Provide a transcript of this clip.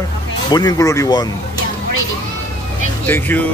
Morning glory one. Yeah, already. Thank you. Thank you.